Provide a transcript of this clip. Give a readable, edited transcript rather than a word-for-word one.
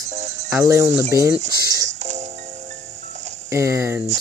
I lay on the bench and